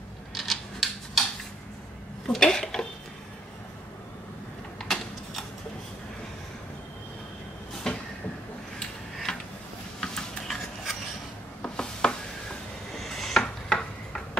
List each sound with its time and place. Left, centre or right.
0.3 s a sound: centre
2.2 s speech: centre
4.8 s typewriter: centre
7.8 s a sound: centre
11.7 s chopping: centre
12.9 s rub: centre